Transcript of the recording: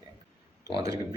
তোমাদেরকে।